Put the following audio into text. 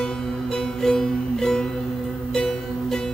(no speech)